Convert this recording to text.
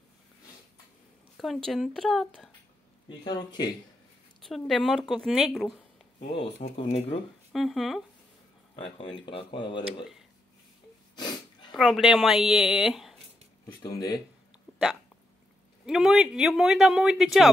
Concentrat. E chiar ok. Suc de morcov negru. Wow, sunt morcov negru? Mhm. Hai, cum am până acum, dar whatever. Problema e... Nu știu unde e. Da. Eu mă uit, dar mă uit degeaba.